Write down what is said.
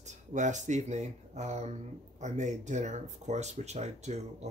Last evening, I made dinner, of course, which I do.